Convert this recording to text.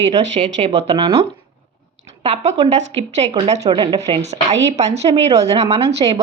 ఈరోజు షేర్ చేయబోతున్నాను. తప్పకుండా స్కిప్ చేయకుండా చూడండి ఫ్రెండ్స్. ఈ పంచమి రోజున మనం చేయబో